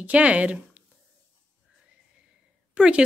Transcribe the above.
Quer. Porque